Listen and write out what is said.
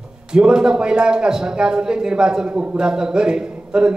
योभन्दा पहिलाका सरकारहरूले निर्वाचनको कुरा त गरे, तर।